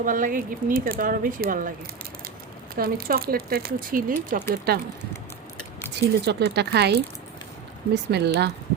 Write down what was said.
ভালো লাগে, গিফট নিতে তো আরও বেশি ভালো লাগে। তো আমি চকলেটটা একটু ছিলি, চকলেটটা ছিলে চকলেটটা খাই। বিসমিল্লাহ।